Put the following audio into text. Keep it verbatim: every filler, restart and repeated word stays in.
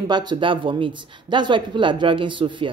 Back to that vomit. That's why people are dragging Sophia.